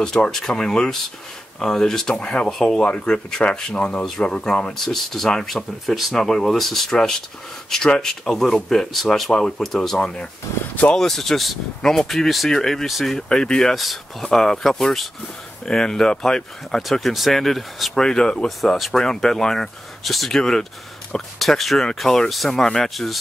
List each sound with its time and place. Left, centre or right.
0.0 s speech: centre
2.1 s speech: left
4.7 s speech: centre
16.9 s speech: centre
17.9 s speech: centre
18.6 s speech: centre